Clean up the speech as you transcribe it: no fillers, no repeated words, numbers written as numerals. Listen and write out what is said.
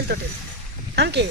कमके।